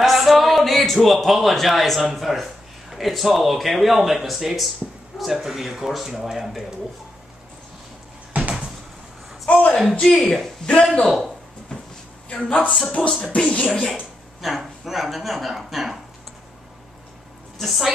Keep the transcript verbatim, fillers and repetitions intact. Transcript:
No need to apologize, Unferth. It's all okay. We all make mistakes. Except for me, of course. You know, I am Beowulf. O M G! Grendel! You're not supposed to be here yet! No, no, no, no, no, no. Decide.